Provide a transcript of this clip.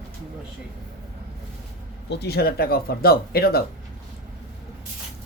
25,000 টাকা অফার দাও, এটা দাও।